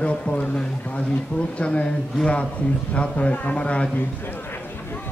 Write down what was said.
Odpoledne, vážení spoluobčané, diváci, přátelé, kamarádi.